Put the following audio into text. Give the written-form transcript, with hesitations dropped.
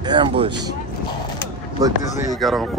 Ambush. Look, this nigga got on.